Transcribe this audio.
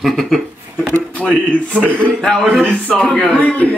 Please. That would be so good.